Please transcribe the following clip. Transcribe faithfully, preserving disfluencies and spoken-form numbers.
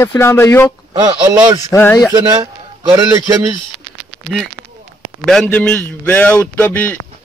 Falan da yok. Ha, Allah'a şükür bu He, ya- sene kara lekemiz, bir bendimiz veyahut da bir.